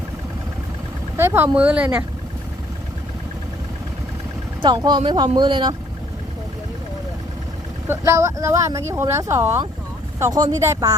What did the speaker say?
ไม่พอมื้อเลยเนี่ย สองโคมไม่พอมื้อเลยเนาะ เราว่าเมื่อกี้โคมแล้วสองโคมที่ได้ปลา